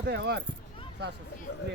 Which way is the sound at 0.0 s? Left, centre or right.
Right.